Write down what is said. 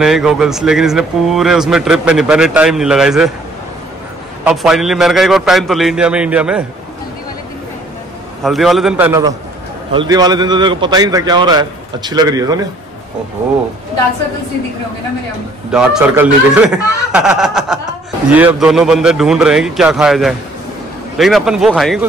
नए गॉगल्स, लेकिन इसने पूरे उसमें ट्रिप में नहीं पहने, टाइम नहीं लगा इसे। अब फाइनली मैंने कहा एक बार पहन तो ले इंडिया में। हल्दी वाले दिन पहना था, हल्दी वाले दिन तो तेरे को पता ही नहीं था क्या हो रहा है। अच्छी लग रही है सोनिया। ओहो, डार्क सर्कल्स नहीं दिख रहे होंगे ना मेरे अब? डार्क सर्कल नहीं दिख रहे। ये अब दोनों बंदे ढूंढ रहे हैं कि क्या खाया जाए, लेकिन अपन वो खाएंगे कुछ।